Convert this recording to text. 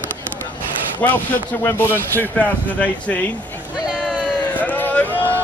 Welcome to Wimbledon 2018. Hello.